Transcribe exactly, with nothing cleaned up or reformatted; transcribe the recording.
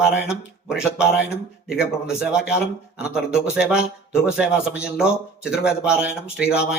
పారాయణం, ఉపనిషత్ పారాయణం, దివ్య ప్రబంధ సేవాకాలం, అనంతరం ధూపసేవ, ధూపసేవా సమయంలో చతుర్వేద పారాయణం, శ్రీరామాయణ.